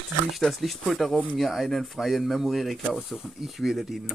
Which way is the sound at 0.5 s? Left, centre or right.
Centre.